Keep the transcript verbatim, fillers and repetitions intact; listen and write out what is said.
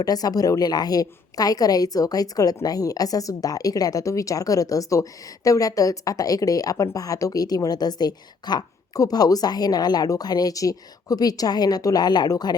असा भरवलेला आहे, काय करायचं काहीच कळत नाही असा सुद्धा इकडे आता तो विचार करत असतो. तेवढ्यातच आता इकडे आपण पाहतो की ती म्हणत असते, खा, खूप हौस आहे ना लाडू खाण्याची, खूप इच्छा आहे ना तुला लाडू खाण्याची.